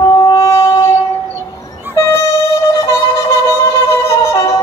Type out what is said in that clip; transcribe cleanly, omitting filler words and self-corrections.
(no speech)